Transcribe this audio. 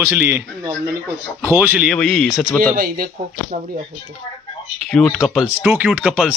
खोस लिए। हमने नहीं खोसा। खोस लिए भाई, सच बता। ये भाई देखो कितना बढ़िया photo. Cute couples, two cute couples.